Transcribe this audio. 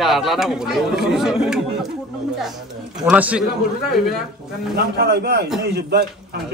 अनासि। नांथालायबाय नै जोब्बाय।